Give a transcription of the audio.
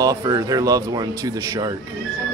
Offer their loved one to the shark.